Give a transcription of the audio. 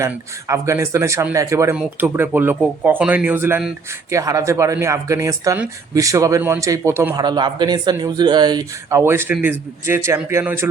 আফগানিস্তানের সামনে একেবারে মুখ থুবড়ে পড়লো। কখনোই নিউজিল্যান্ডকে হারাতে পারেনি আফগানিস্তান, বিশ্বকাপের মঞ্চে এই প্রথম হারালো। আফগানিস্তান ওয়েস্ট ইন্ডিজ যে চ্যাম্পিয়ন হয়েছিল।